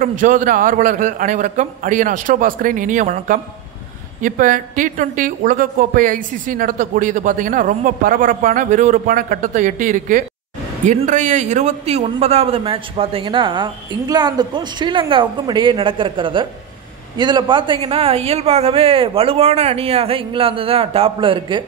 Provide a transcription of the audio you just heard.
மற்றும் ஜோதிட ஆர்வலர்கள் அனைவருக்கும் அடியன் அஸ்ட்ரோபாஸ்கரின் இனிய வணக்கம். இப்போ T20 உலகக்கோப்பை ICC நடத்தக்கூடியது பார்த்திங்கன்னா ரொம்ப பரபரப்பான விறுவிறுப்பான கட்டத்தை எட்டி இருக்குது. இன்றைய 29வது மேட்ச் பார்த்திங்கன்னா இங்கிலாந்துக்கும் ஸ்ரீலங்காவுக்கும் இடையே நடக்க இருக்கிறது. இதில் பார்த்தீங்கன்னா இயல்பாகவே வலுவான அணியாக இங்கிலாந்து தான் டாப்பில் இருக்குது.